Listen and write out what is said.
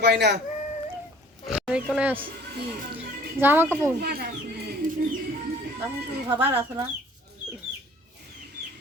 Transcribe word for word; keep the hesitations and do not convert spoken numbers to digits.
পাই না। কোনে আছে জামা কাপড়। খাবার আছে না।